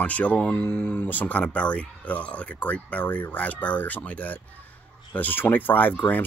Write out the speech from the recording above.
The other one was some kind of berry, like a grape berry or raspberry or something like that. So this is 25 grams.